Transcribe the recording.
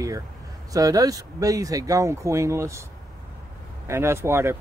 Here. So those bees had gone queenless, and that's why they're